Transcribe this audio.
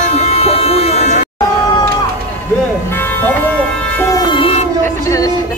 네, 바로 송윤영진이.